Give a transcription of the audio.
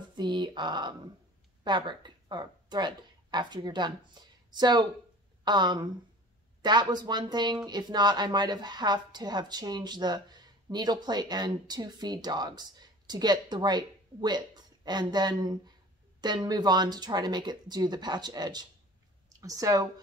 The fabric or thread after you're done. So that was one thing. If not, I might have to have changed the needle plate and two feed dogs to get the right width, and then move on to try to make it do the patch edge. So.